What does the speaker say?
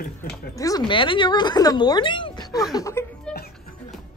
There's a man in your room in the morning?